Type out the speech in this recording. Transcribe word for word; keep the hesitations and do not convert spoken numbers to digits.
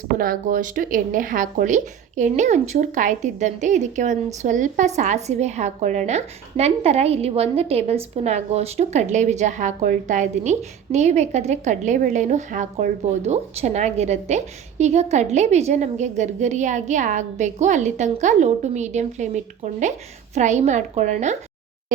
Spoon ಆಗುವಷ್ಟು ಎಣ್ಣೆ ಹಾಕ್ಕೊಳ್ಳಿ. ಎಣ್ಣೆ ಒಂಚೂರು ಕಾಯ್ತಿದ್ದಂತೆ ಇದಕ್ಕೆ ಒಂದು ಸ್ವಲ್ಪ ಸಾಸಿವೆ ಹಾಕ್ಕೊಳ್ಳೋಣ. ನಂತರ ಇಲ್ಲಿ ಒಂದು ಟೇಬಲ್ ಸ್ಪೂನ್ ಆಗುವಷ್ಟು ಕಡಲೆ ಬೀಜ ಹಾಕ್ಕೊಳ್ತಾ ಇದ್ದೀನಿ. ನೀವು ಬೇಕಾದರೆ ಕಡಲೆಬೇಳೆನೂ ಹಾಕ್ಕೊಳ್ಬೋದು, ಚೆನ್ನಾಗಿರುತ್ತೆ. ಈಗ ಕಡಲೆ ಬೀಜ ನಮಗೆ ಗರ್ಗರಿಯಾಗಿ ಆಗಬೇಕು, ಅಲ್ಲಿ ತನಕ low to medium flame ಇಟ್ಕೊಂಡೆ fry ಮಾಡ್ಕೊಳ್ಳೋಣ.